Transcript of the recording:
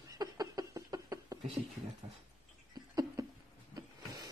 Teşekkürler.